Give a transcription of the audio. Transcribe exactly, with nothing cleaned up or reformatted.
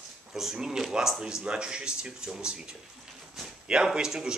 Розуміння власної значущості в цьому світі. Я вам поясню дуже.